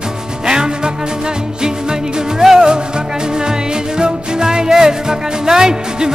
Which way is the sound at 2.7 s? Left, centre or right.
Right.